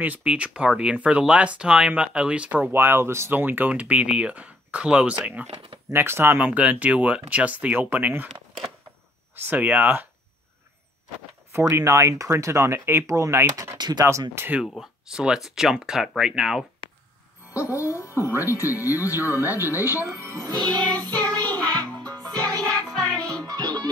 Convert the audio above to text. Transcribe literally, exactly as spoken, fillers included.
Beach Party, and for the last time, at least for a while, this is only going to be the closing. Next time I'm gonna do uh, just the opening. So yeah. forty-nine printed on April ninth, two thousand two. So let's jump cut right now. Oh, ready to use your imagination? Here's Silly Hat, Silly Hat's funny.